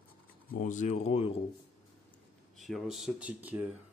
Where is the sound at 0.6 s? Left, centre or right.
Left.